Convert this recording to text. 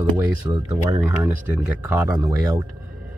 Of the way so that the wiring harness didn't get caught on the way out.